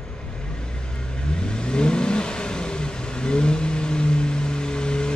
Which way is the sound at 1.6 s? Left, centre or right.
Left.